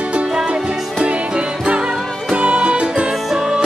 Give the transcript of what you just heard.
Life is springing up from the soul.